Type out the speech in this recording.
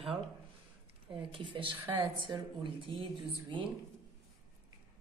كيفاش خاثر ولذيذ وزوين.